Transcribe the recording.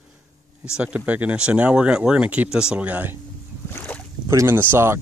He sucked it back in there. So now we're gonna keep this little guy. Put him in the sock.